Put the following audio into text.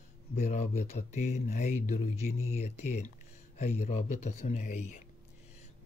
برابطتين هيدروجينيتين، أي رابطة ثنائية.